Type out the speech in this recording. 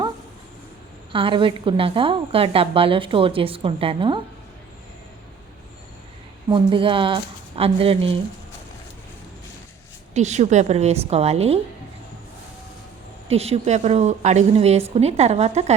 ఆరబెట్టుకున్నాక ఒక డబ్బాలో స్టోర్ చేసుకుంటాను. ముందుగా అందులోని టిష్యూ పేపర్ వేసుకోవాలి. టిష్యూ పేపరు అడుగుని వేసుకుని తర్వాత.